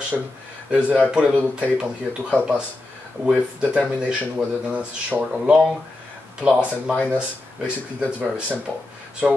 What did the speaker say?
I put a little tape on here to help us with determination whether the lens is short or long, plus and minus. Basically, that's very simple. So.